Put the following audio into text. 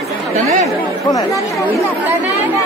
कौन है?